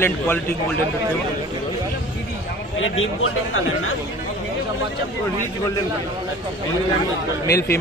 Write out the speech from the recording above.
Quality golden retriever. এটা deep golden colour না? Rich golden colour. Male.